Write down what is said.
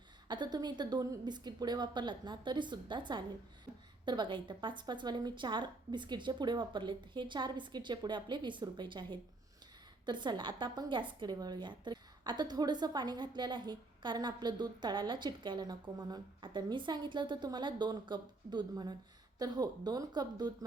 आता तुम्ही इथं 2 बिस्किट पुडे वापरलात ना तरीसुद्धा चालेल. तर बघा इथं 5-5वाले मी 4 बिस्किटचे पुडे वापरलेत. हे 4 बिस्किटचे पुडे आपले 20 रुपयाचे आहेत. तर चला आता आपण गॅसकडे वळूया. तर आता थोडंसं पाणी घातलेलं आहे, कारण आपलं दूध तळाला चिटकायला नको म्हणून. आता मी सांगितलं होतं तुम्हाला 2 कप दूध म्हणून, तर हो 2 कप दूध.